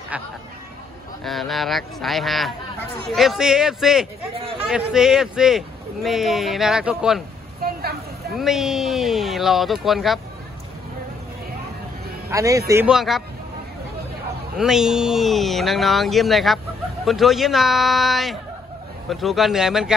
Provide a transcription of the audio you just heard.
น่ารักสายฮา FC FC FC FC นี่น่ารักทุกคน นี่หล่อทุกคนครับ อันนี้สีม่วงครับ นี่น้องๆยิ้มเลยครับ คุณครูยิ้มหน่อย คุณครูก็เหนื่อยเหมือนกัน